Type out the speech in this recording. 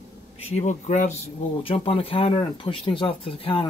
Sheba will jump on the counter and push things off to the counter.